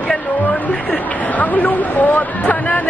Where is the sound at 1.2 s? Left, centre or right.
Left.